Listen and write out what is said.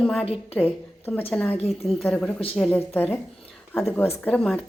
ಮಾಡಿಟ್ಟರೆ ತುಂಬ ಚೆನ್ನಾಗಿ ತಿಂತಾರೆ ಕೂಡ, ಖುಷಿಯಲ್ಲಿರ್ತಾರೆ. ಅದಕ್ಕೋಸ್ಕರ ಮಾಡ್ತಾ.